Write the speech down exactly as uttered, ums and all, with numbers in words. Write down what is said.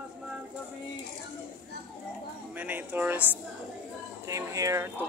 Many tourists came here to.